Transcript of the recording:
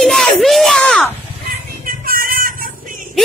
Είναι βία!